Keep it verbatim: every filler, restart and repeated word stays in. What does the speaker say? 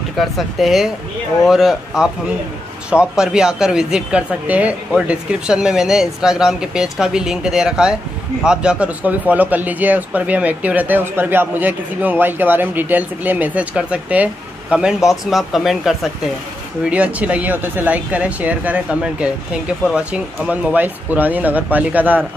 कर सकते हैं और आप हम शॉप पर भी आकर विज़िट कर सकते हैं। और डिस्क्रिप्शन में मैंने इंस्टाग्राम के पेज का भी लिंक दे रखा है, आप जाकर उसको भी फॉलो कर लीजिए। उस पर भी हम एक्टिव रहते हैं। उस पर भी आप मुझे किसी भी मोबाइल के बारे में डिटेल्स के लिए मैसेज कर सकते हैं, कमेंट बॉक्स में आप कमेंट कर सकते हैं। वीडियो अच्छी लगी हो तो इसे लाइक करें, शेयर करें, कमेंट करें। Thank you for watching. Aman mobiles, पुरानी नगर पालिका धार।